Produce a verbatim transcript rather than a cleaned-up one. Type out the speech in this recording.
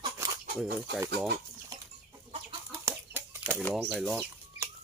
เฮ้ยเฮ้ยไก่ร้อง ไก่ร้อง ไก่ร้อง